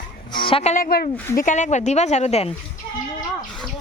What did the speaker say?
সকালে একবার বিকালে একবার দিবা ঝাড়ু দেন।